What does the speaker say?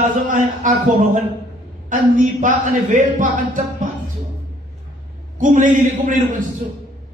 Zong ah ar khuang hrawng khan an ni pa, an i vel pa, an ṭap pa cu kum 14 le kum 16 an si cu.